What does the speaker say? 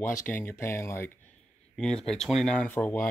Watch Gang, you're paying like, you can either pay $29 for a watch.